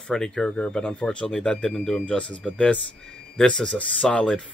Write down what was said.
Freddy Krueger, but unfortunately that didn't do him justice. But this is a solid